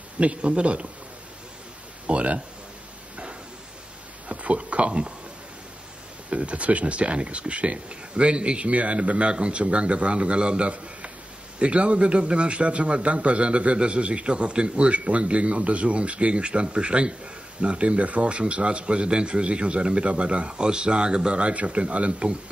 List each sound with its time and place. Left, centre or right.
0.2 s speech: right
2.0 s speech: right
4.3 s speech: right
6.3 s speech: right
15.0 s speech: right